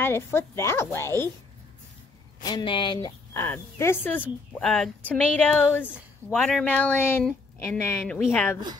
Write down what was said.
It flipped that way. And then this is tomatoes, watermelon, and then we have